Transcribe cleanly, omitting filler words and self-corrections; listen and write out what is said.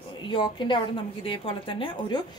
യോക്കിന്റെ അവിടെ നമുക്ക് ഇതേപോലെ തന്നെ ഒരു